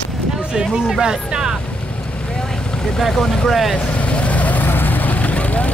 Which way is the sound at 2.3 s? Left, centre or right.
Centre.